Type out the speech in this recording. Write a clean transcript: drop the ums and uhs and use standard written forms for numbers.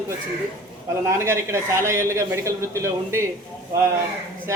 వచ్చింది. వాళ్ళ నాన్నగారు ఇక్కడ చాలా ఏళ్ళుగా మెడికల్ వృత్తిలో ఉండి.